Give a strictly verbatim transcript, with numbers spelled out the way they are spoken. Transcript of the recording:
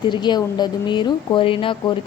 తిరిగే ఉండదు. మీరు కోరిన కోరిక.